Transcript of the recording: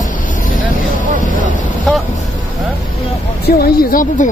好，请问异常不配。